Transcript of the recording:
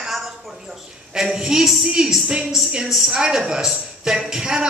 Amados por Dios. And He sees things inside of us that cannot